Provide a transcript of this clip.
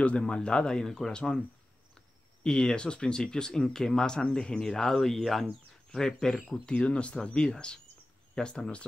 De maldad hay en el corazón. Y esos principios en qué más han degenerado y han repercutido en nuestras vidas y hasta nuestras